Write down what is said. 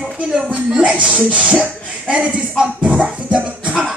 In a relationship and it is unprofitable, come out.